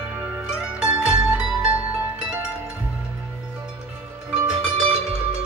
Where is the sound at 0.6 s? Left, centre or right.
Centre.